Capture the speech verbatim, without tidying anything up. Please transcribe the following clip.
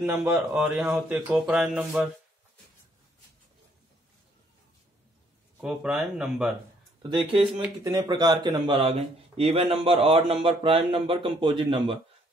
Number और यहाँ होते हैं co prime number, co prime number. तो देखिए इसमें कितने प्रकार के नंबर आ गए, even number, odd number, prime number, composite number.